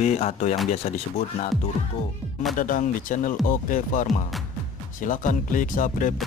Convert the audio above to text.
Atau yang biasa disebut Naturgo. Selamat datang di channel Oke Farma. Silahkan klik subscribe.